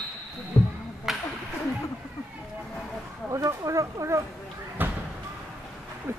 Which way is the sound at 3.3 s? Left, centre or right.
Right.